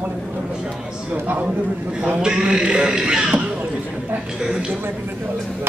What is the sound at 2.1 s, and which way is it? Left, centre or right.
Speech, centre.